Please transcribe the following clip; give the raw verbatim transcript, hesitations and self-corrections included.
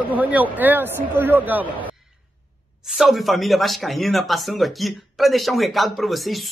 Do Raniel. É assim que eu jogava. Salve, família vascaína, passando aqui para deixar um recado para vocês.